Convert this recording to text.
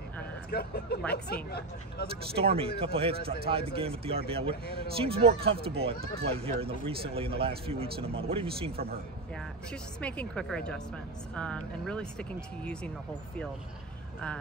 Like seeing that. Stormy, a couple hits, tied the game with the RBI. Seems more comfortable at the plate here recently in the last few weeks in a month. What have you seen from her? Yeah, she's just making quicker adjustments and really sticking to using the whole field.